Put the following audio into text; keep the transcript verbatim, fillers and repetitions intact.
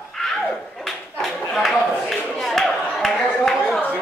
Got couples. All right, guys, couples.